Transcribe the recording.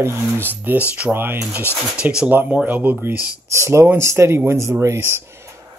To use this dry and just, it takes a lot more elbow grease. Slow and steady wins the race.